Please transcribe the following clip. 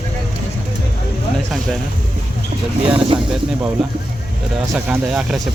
नाही सांगताय ना? तर बियाणं सांगता येत नाही भाऊला. तर असा कांदा आहे 1100.